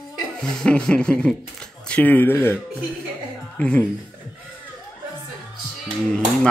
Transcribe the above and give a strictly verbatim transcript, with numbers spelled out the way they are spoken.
Tune, isn't it? Yeah. Mm-hmm. Mm-hmm.